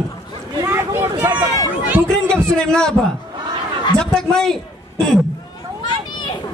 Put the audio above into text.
कुकरिन के सुनाइम ना अब जब तक मैं।